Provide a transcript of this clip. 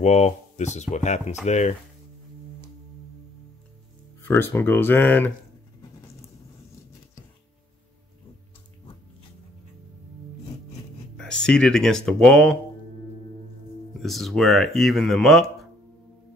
Wall. This is what happens there. First one goes in. I seat it against the wall. This is where I even them up.